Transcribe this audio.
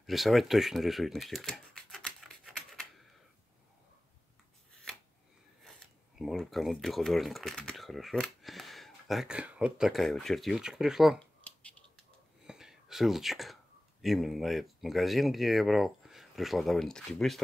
Рисовать точно рисует на стекле. Может, кому-то для художников это будет хорошо. Так, вот такая вот чертилочка пришла. Ссылочка именно на этот магазин, где я брал, пришла довольно-таки быстро.